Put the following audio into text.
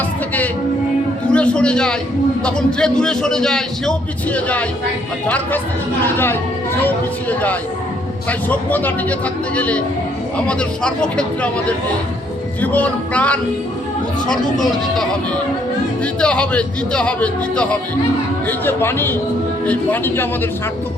থেকে দূরে সরে যায়, তখন যে দূরে সরে যায় সেও পিছিয়ে যায়, আর যার কাছ থেকে দূরে যায় সেও পিছিয়ে যায়। তাই সভ্যতা টিকে থাকতে গেলে আমাদের সর্বক্ষেত্রে আমাদেরকে জীবন প্রাণ উৎসর্গ করে দিতে হবে, দিতে হবে, দিতে হবে, দিতে হবে। এই যে বাণী, এই বাণীকে আমাদের সার্থক।